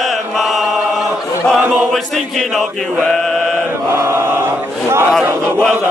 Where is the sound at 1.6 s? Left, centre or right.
Right.